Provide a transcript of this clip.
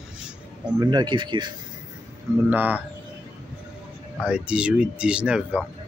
ومنا كيف كيف، منا هاي 18 19 20.